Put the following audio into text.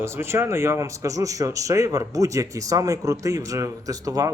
Звичайно, я вам скажу, що шейвер будь-який, самий крутий, вже тестували.